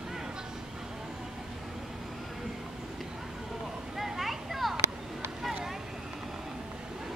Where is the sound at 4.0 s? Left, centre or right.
Centre.